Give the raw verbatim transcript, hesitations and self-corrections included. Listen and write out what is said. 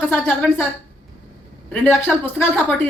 ఒకసారి చదవండి సార్. రెండు లక్షల పుస్తకాలతో పాటు.